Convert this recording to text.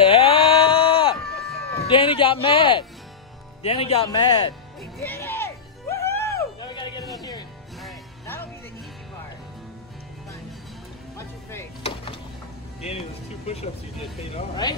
Yeah! Danny got mad. Danny got mad. We did it! Woohoo! Now we got to get it up here. All right, that'll be the easy part. Fine. Watch your face. Danny, those two push-ups you did paid off. Right?